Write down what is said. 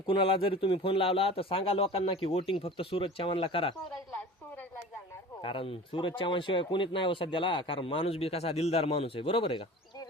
कुणाला जरी तुम्ही फोन लावला तर सांगा लोकांना की वोटिंग फक्त सूरज चव्हाणला करा. सूरजला जाणार हो. कारण सूरज चव्हाण शिवाय कोणीच नाही हो सध्याला, कारण माणूस बी कसा दिलदार माणूस आहे, बरोबर आहे का?